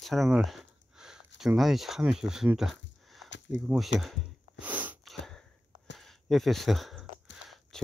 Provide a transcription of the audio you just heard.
차량을 중단히 하면 좋습니다. 이거 뭐시야, 옆에서.